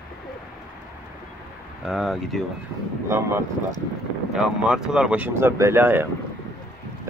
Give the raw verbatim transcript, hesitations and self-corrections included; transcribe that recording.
Aa, gidiyor bak. Ulan martılar. Ya martılar başımıza bela ya.